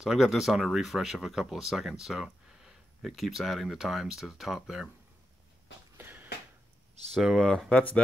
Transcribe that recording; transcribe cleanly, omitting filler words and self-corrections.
So I've got this on a refresh of a couple of seconds, so it keeps adding the times to the top there. So that's that.